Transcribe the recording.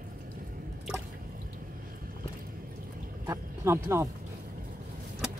កាត់ថ្នមថ្នម។